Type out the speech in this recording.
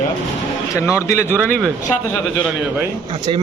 আচ্ছা, নর দিলে জোড়া নিবে? সাথে সাথে জোড়া নিবে ভাই। আচ্ছা।